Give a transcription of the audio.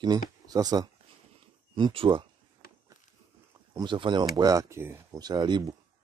Lakini sasa mchwa wameshafanya mambo yake, wameshaharibu.